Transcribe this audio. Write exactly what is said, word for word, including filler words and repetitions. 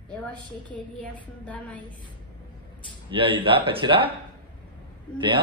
Eu achei que ele ia afundar mais. E aí, dá pra tirar? Tenta.